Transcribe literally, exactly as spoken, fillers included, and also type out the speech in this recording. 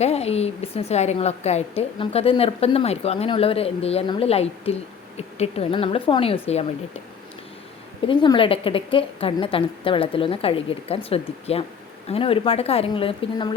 ഈ ബിസിനസ് കാര്യങ്ങളൊക്കെ ആയിട്ട് നമുക്കത് നിർബന്ധമായിരിക്കും. അങ്ങനെയുള്ളവർ എന്ത് ചെയ്യുക, നമ്മൾ ലൈറ്റിൽ ഇട്ടിട്ട് വേണം നമ്മൾ ഫോൺ യൂസ് ചെയ്യാൻ വേണ്ടിയിട്ട്. പിന്നെ നമ്മൾ ഇടയ്ക്കിടയ്ക്ക് കണ്ണ് തണുത്ത വെള്ളത്തിലൊന്ന് കഴുകിയെടുക്കാൻ ശ്രദ്ധിക്കുക. അങ്ങനെ ഒരുപാട് കാര്യങ്ങൾ. പിന്നെ നമ്മൾ.